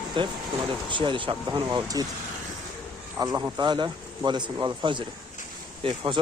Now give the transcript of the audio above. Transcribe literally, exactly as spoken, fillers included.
অতএব তোমাদের হুঁশিয়ারি সাবধান হওয়া উচিত। আল্লাহ তাআলা বলেছেন, ওয়াল ফজর, এই ফজর।